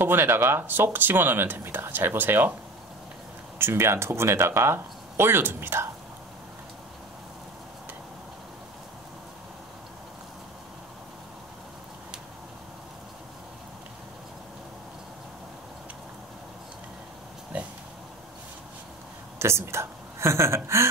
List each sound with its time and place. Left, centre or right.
0.0 s speech: right
3.5 s speech: right
17.5 s a sound: centre
19.3 s a woman's voice: right